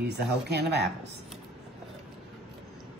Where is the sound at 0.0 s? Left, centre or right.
Right.